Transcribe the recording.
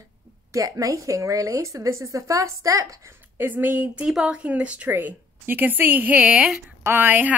get making, really. So this is the first step, is me debarking this tree. You can see here I